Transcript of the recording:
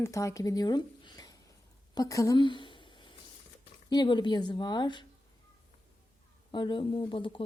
Takip ediyorum. Bakalım. Yine böyle bir yazı var. Arı, mu, balık.